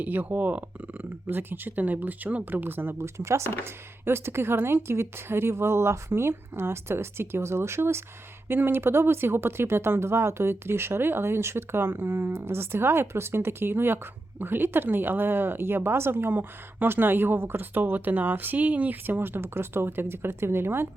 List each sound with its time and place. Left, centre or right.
0.0 s speech: right